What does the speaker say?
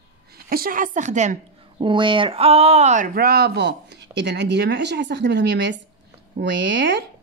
إيش راح استخدم؟ Where are. برافو. إذا عندي جمع، إيش راح استخدم لهم يا مس؟ Were.